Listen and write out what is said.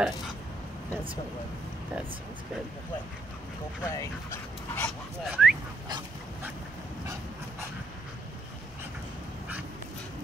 That sounds good. Go play. Go play. Go play.